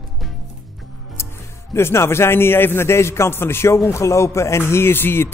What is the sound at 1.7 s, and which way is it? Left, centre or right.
Speech, left.